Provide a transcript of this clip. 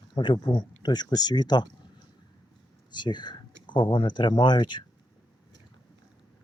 В любу точку світа. Всіх, кого не тримають.